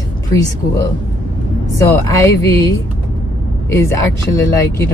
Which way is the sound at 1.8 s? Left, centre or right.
Centre.